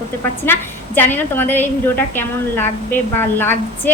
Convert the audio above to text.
করতে পারছি না। জানি না তোমাদের এই ভিডিওটা কেমন লাগবে বা লাগছে।